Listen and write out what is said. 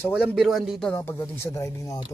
So walang biruan dito, no, pagdating sa driving ng auto.